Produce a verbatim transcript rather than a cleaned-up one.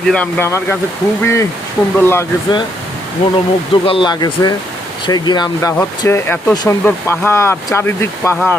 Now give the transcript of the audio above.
গ্রামটা আমার কাছে খুবই সুন্দর লাগেছে, মনোমুগ্ধকর লাগেছে। সেই গ্রামটা হচ্ছে এত সুন্দর পাহাড়, চারিদিক পাহাড়।